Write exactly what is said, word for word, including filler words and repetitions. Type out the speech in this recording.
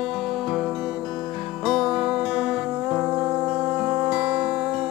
Oh.